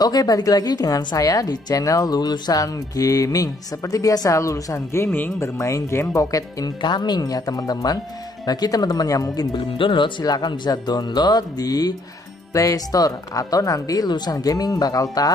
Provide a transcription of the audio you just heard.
Oke, balik lagi dengan saya di channel Lulusan Gaming. Seperti biasa, Lulusan Gaming bermain game Pocket Incoming ya teman-teman. Bagi teman-teman yang mungkin belum download, silahkan bisa download di Play Store, atau nanti Lulusan Gaming bakal